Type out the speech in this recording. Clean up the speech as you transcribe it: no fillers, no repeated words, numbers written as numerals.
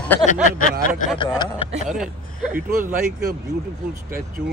उन्होंने बना रखा था। अरे, it was like a beautiful statue.